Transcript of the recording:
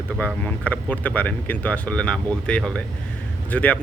বা মন খারাপ করতে পারেন, কিন্তু আসলে না, বলতেই হবে। যদি আপনি